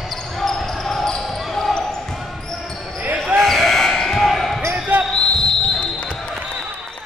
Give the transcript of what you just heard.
Hands up! Hands up!